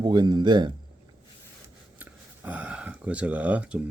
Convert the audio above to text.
보겠는데, 그거 제가 좀.